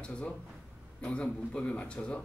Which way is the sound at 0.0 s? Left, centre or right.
Centre.